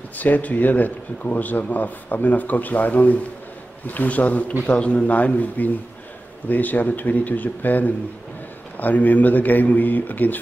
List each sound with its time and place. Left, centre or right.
0.2 s a man's voice: left